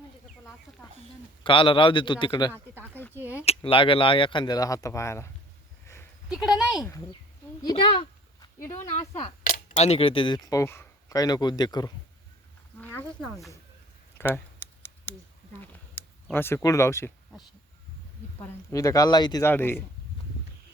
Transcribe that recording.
म्हणजे का तुला असं टाकून द्या ना. काल राहू देतो तिकडं. माती टाकायची आहे. लागेल एखाद्याला हाता पायाला. तिकडे नाही, इडं इडून असा. आणि इकडे ते पाहू, काही नको उद्योग करू. नाही, असंच लावून दे. काय? हे झाड. असे कुठं लावशील? असे इथपर्यंत. इथं काल इथे झाड आहे.